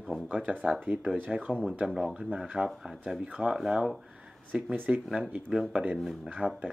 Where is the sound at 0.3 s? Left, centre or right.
Right.